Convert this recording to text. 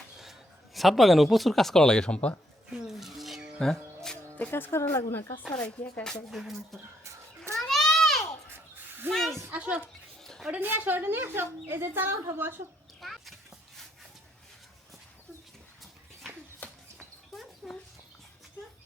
ছাদ বাগানেও প্রচুর কাজ করা লাগে শম্পা। হ্যাঁ, কাজ করা লাগবে না, কাজ ছাড়াই কি একা একা জীবন আসো, ওটা নিয়ে আসো, ওটা নিয়ে আসো, এই যে চারা উঠাবো, আসো।